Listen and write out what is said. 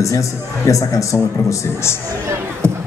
Presença, e essa canção é para vocês.